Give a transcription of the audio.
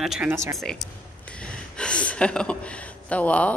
Gonna turn this around. See. So the wall.